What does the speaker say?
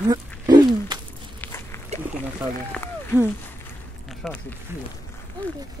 Uite, Natalia. Așa, subțire. Unde?